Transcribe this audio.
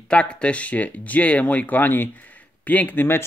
Tak też się dzieje, moi kochani. Piękny mecz.